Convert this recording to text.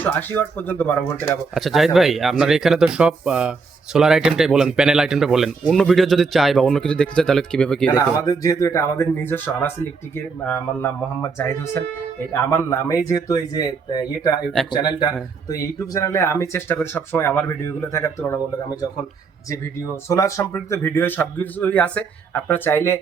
80 watt পর্যন্ত 12 ভোল্টের। আচ্ছা জাহিদ ভাই, আপনার এখানে তো সব সোলার আইটেমটাই বলেন, প্যানেল আইটেমটা বলেন, অন্য ভিডিও যদি চাই বা অন্য কিছু দেখতে চাই তাহলে কিভাবে কি দেখতে পাবে? না, আমাদের যেহেতু এটা আমাদের নিজস্ব আনাস ইলেকট্রিকের, আমার নাম মোহাম্মদ জাহিদ হোসেন, এটা আমার নামেই যেহেতু এই যে ইয়েটা ইউটিউব চ্যানেলটা, তো ইউটিউব চ্যানেলে আমি চেষ্টা করি সবসময় আমার ভিডিওগুলো থাকার তুলনামূলক আমি যখন যে ভিডিও সোলার সম্পর্কিত ভিডিও সবকিছুই আছে, আপনারা চাইলে।